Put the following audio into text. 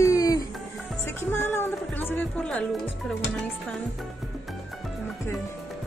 Sé que mala onda porque no se ve por la luz, pero bueno, ahí están. Como que.